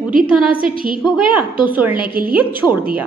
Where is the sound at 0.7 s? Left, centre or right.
Right.